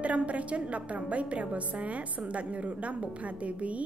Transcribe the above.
ត្រឹមព្រះជន្ម18ព្រះវស្សា សម្ដេចនរោត្តមបុប្ផាទេវី។